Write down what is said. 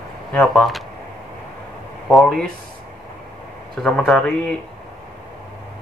Ini apa? Polis sedang mencari.